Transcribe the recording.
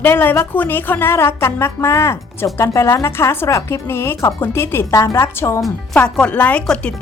ได้เลยว่าคู่นี้เขาน่ารักกันมากๆ จบกันไปแล้วนะคะสำหรับคลิปนี้ขอบคุณที่ติดตามรับชม ฝากกดไลค์กดติด